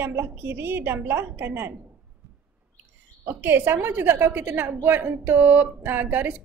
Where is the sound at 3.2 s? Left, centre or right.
Right.